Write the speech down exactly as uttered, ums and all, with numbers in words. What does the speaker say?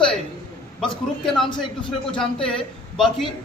है, बस ग्रुप के नाम से एक दूसरे को जानते हैं, बाकी।